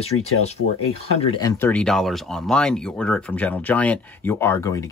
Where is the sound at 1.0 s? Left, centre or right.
Centre.